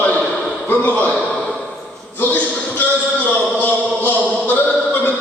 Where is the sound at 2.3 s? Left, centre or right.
Left.